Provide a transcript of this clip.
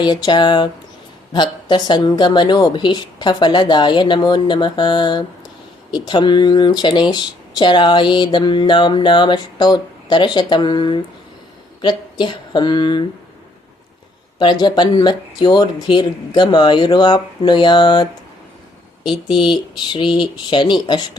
च भक्तसङ्गमनोभीष्टफलदाय नमो नमः। इत्थं शनैश्चरायेदं नाम्नामष्टोत्तरशतं प्रत्यहं प्रजपन्मत्योर्दीर्घमायुर्वाप्नुयात्। इति श्री शनि।